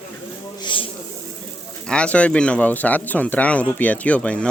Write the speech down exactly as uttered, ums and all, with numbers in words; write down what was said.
આ સોયાબીનનો ભાવ સાતસો ત્રાણું રૂપિયા થયો ભાઈ.